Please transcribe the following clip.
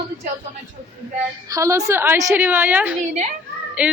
Alacağız ona çok güzel. Halası Ayşe Riva'ya Yine.